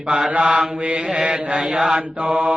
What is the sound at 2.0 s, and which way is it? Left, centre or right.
Mantra, right.